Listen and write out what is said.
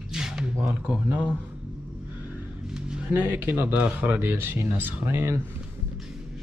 واحد البالكو هنا. هنايا كاينه دار أخرى ديال شي ناس اخرين.